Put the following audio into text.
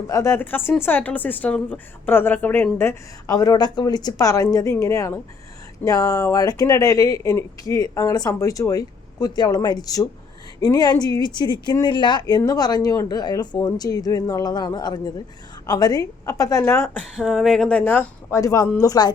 അതായത് കസിൻസായിട്ടുള്ള സിസ്റ്ററും ബ്രദറൊക്കെ ഇവിടെ ഉണ്ട്. അവരോടൊക്കെ വിളിച്ച് പറഞ്ഞത് ഇങ്ങനെയാണ്: ഞാൻ വഴക്കിനിടയിൽ എനിക്ക് അങ്ങനെ സംഭവിച്ചു പോയി, കുത്തി അവൾ മരിച്ചു, ഇനി ഞാൻ ജീവിച്ചിരിക്കുന്നില്ല എന്ന് പറഞ്ഞുകൊണ്ട് അയാൾ ഫോൺ ചെയ്തു എന്നുള്ളതാണ് അറിഞ്ഞത്. അവർ അപ്പം തന്നെ വേഗം തന്നെ അവർ വന്നു.